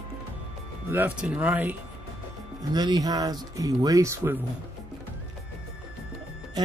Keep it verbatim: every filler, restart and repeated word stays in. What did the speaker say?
left and right, and then he has a waist swivel.